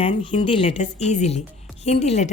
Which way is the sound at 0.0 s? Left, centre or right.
Left.